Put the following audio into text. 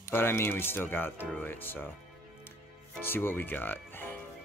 But I mean, we still got through it, so see what we got.